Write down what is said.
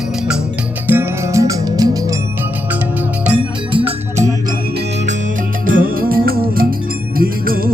Nigamananda.